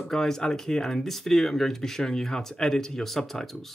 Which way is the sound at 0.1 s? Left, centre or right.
Centre.